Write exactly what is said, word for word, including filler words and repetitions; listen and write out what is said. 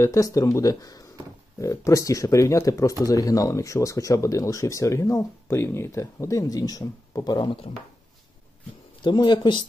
Тестером буде простіше порівняти просто з оригіналом. Якщо у вас хоча б один лишився оригінал, порівнюєте один з іншим по параметрам. Тому якось.